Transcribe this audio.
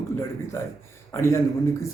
लढवीत आहे आणि या निवडणुकीत.